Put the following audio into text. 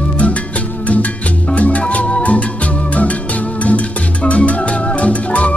(no speech)